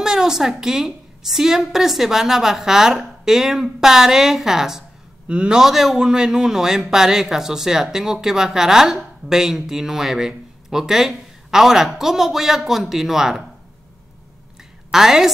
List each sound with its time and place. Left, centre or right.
0.0 s a woman's voice: centre
5.3 s a woman's voice: centre
5.6 s a woman's voice: centre
14.9 s a woman's voice: centre